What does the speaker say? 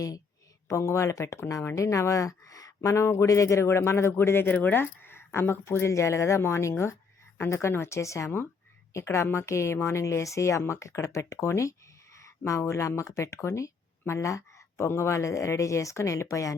పొంగవాళ్ళు పెట్టుకున్నామండి. మనం గుడి దగ్గర కూడా, మనది గుడి దగ్గర కూడా అమ్మకు పూజలు చేయాలి కదా మార్నింగ్, అందుకని వచ్చేసాము. ఇక్కడ అమ్మకి మార్నింగ్ లేసి అమ్మకి ఇక్కడ పెట్టుకొని, మా ఊర్లో అమ్మకి పెట్టుకొని మళ్ళా పొంగవాళ్ళు రెడీ చేసుకొని వెళ్ళిపోయాను.